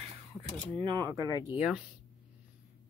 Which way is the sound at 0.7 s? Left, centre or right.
Centre.